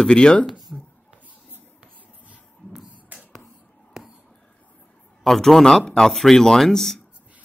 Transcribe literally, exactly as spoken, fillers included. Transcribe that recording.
The video. I've drawn up our three lines.